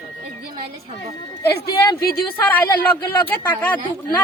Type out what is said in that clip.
SDM, BDO sir আইলে লগে লগে টাকা না।